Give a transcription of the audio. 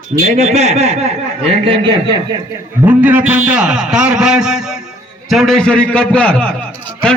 Line up. ಮುಂದಿನ ಪಂದ್ಯ star boys Chowdeshwari ಕಬ್ಗಾರ್.